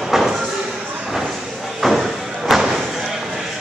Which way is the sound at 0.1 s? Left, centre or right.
Centre.